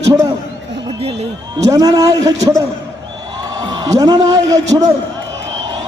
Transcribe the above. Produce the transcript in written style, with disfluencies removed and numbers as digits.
சுடர், ஜனநாயக சுடர், ஜனநாயக சுடர்.